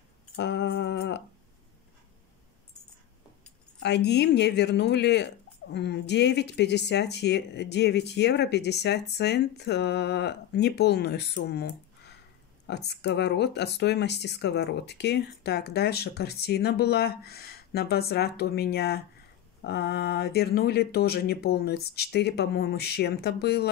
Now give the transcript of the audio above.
Они мне вернули 9 евро 50 цент, неполную сумму от стоимости сковородки. Так, дальше картина была на возврат у меня. Вернули тоже неполную, 4, по-моему, с чем-то было.